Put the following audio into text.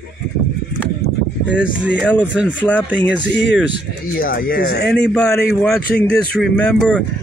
There's the elephant flapping his ears. Yeah. Does anybody watching this remember